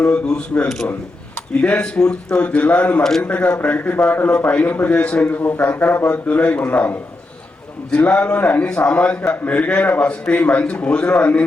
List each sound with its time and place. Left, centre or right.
0.0 s a man's voice: centre
3.0 s speech: centre
3.2 s a man's voice: left
6.1 s a man's voice: left